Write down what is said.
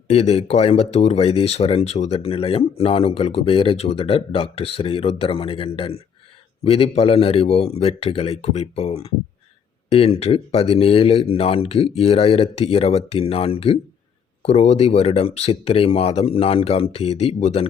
இது கோயம்புத்தூர் வைத்தீஸ்வரன் ஜோதிட நிலையம். நான் உங்கள் குபேர ஜோதிடர் டாக்டர் ஸ்ரீ ருத்ரமணிகண்டன். விதி பலன் அறிவோம், வெற்றிகளை குவிப்போம். இன்று 17/4/2024 குரோதி வருடம் சித்திரை மாதம் 4ஆம் தேதி புதன்.